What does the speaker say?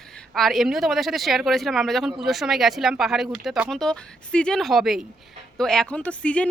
আর এমনিও তোমাদের সাথে শেয়ার করেছিলাম, আমরা যখন পুজোর সময় গেছিলাম পাহাড়ে ঘুরতে তখন তো সিজন হবেই, তো এখন তো সিজন।